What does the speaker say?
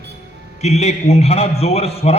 किल्ले कोंढाणा जोवर स्वरा.